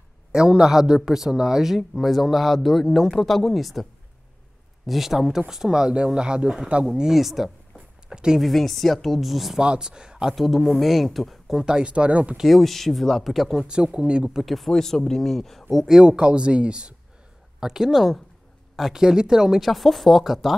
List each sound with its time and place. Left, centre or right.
0.3 s speech: centre
4.8 s speech: centre
8.4 s speech: centre
9.6 s speech: centre
10.3 s speech: centre
11.6 s speech: centre
12.4 s speech: centre
14.3 s speech: centre
15.8 s speech: centre
17.6 s speech: centre